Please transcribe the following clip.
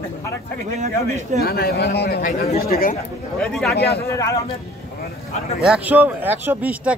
120 টাকা। 120 টাকা।